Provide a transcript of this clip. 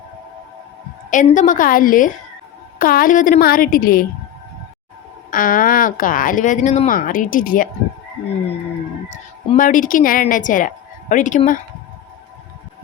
എന്തമ്മ കാലില്? കാല് വേദന മാറിയിട്ടില്ലേ? ആ, കാല് വേദന ഒന്നും മാറിയിട്ടില്ല. ഉമ്മ അവിടെ ഇരിക്കും, ഞാൻ എണ്ണ തരാം. അവിടെ ഇരിക്കുമ്മ.